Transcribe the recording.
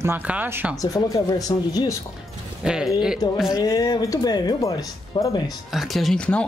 Na caixa. Você falou que é a versão de disco? É. Então, muito bem, viu, Boris? Parabéns. Aqui a gente não.